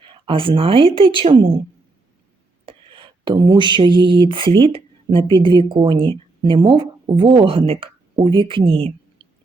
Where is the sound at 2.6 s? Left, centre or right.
Centre.